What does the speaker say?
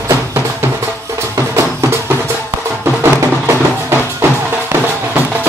(no speech)